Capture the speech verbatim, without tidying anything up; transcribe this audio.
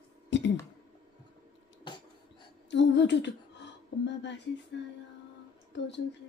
어, 왜, 저, 저, 엄마 맛있어요. 또 주세요.